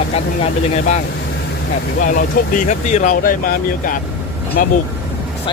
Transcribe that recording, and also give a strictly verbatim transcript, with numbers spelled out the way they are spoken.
การทำงานเป็นยังไงบ้าง ถือว่าเราโชคดีครับที่เราได้มามีโอกาสมาบุก